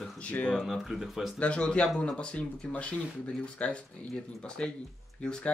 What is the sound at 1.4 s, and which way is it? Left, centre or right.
A man's voice, centre.